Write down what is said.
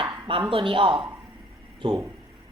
ปั๊มตัวนี้ออก ถูก